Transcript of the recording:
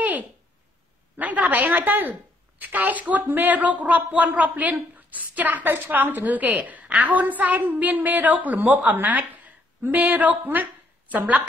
ណៃប្រាប់ឯងហើយទៅ ឆ្កែឈួតមេរោគរាប់ពាន់រាប់លានច្រាស់ទៅឆ្លងជំងឺគេ។ អាហ៊ុនសែនមានមេរោគលមោបអំណាច មេរោគណាសម្រាប់។